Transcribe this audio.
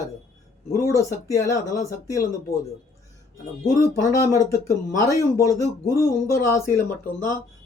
குருவோட சக்தியால் அதெல்லாம் சக்தி இழந்து போகுது. அந்த குரு 12ஆம் இடத்துக்கு மறையும் பொழுது குரு உங்கள் ராசியில் மட்டும்தான்.